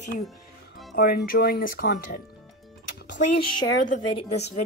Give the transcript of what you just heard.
If you are enjoying this content, please share this video.